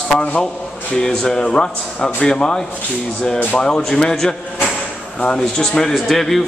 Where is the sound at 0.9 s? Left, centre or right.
Centre.